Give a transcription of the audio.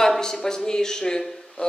Записи позднейшие.